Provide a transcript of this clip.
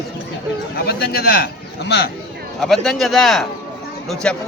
అబద్ధం కదా అమ్మా, అబద్ధం కదా. నువ్వు చెప్ప.